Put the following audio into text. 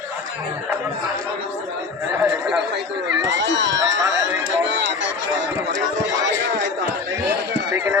Taken.